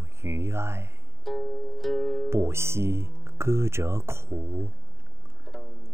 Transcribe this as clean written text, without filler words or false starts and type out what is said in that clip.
余哀。不惜歌者苦。